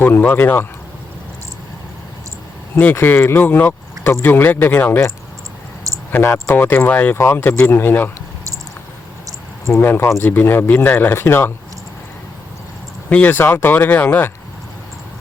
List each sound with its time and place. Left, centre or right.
0.0 s speech: left
2.7 s speech: left
6.1 s speech: left
9.7 s speech: left
13.1 s speech: left